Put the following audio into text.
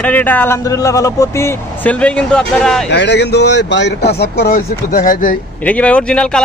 এটা আলহামদুলিল্লাহ ভালো, প্রতি সেলফে কিন্তু আপনারা গাড়িটা কিন্তু বাইরে টাচ আপ করা হয়েছে, একটু দেখাই দেই। এটা কি ভাই অরিজিনাল কালার?